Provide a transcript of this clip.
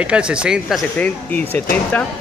Década del 60, 70 y 70.